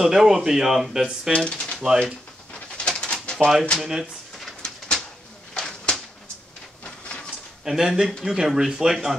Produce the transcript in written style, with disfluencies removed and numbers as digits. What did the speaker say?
So there will be let's spend like 5 minutes, and then you can reflect on.